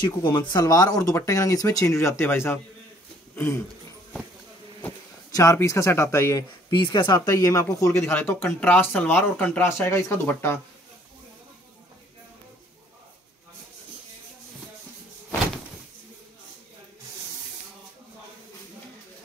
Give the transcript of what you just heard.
चीकू common salwar और दुपट्टे के रंग इसमें चेंज हो जाते हैं भाई साहब। 4 पीस का सेट आता है। ये पीस कैसा आता है ये मैं आपको खोल के दिखा देता हूँ। कंट्रास्ट सलवार और कंट्रास्ट आएगा इसका दुपट्टा।